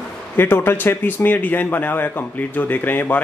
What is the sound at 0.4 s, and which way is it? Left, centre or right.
Speech, left.